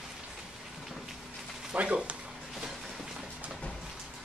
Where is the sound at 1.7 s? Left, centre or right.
Right.